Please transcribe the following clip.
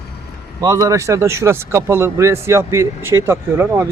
Bazı araçlarda şurası kapalı. Buraya siyah bir şey takıyorlar ama